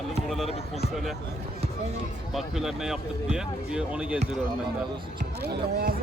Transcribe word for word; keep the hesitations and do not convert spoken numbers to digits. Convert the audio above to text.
Buraları bir kontrole bakıyorlar ne yaptık diye. Bir onu gezdiriyorum ben de.